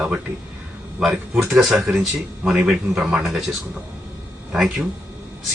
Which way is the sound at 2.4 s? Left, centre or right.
Centre.